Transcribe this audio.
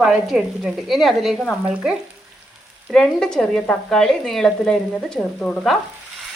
വഴറ്റിയെടുത്തിട്ടുണ്ട്. ഇനി അതിലേക്ക് നമ്മൾക്ക് 2 ചെറിയ തക്കാളി നീളത്തിലരിഞ്ഞത് ചേർത്ത് കൊടുക്കാം.